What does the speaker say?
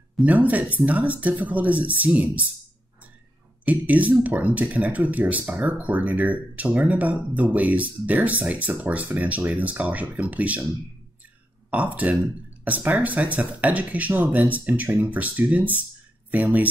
Know that it's not as difficult as it seems. It is important to connect with your Aspire coordinator to learn about the ways their site supports financial aid and scholarship completion. Often, Aspire sites have educational events and training for students, families,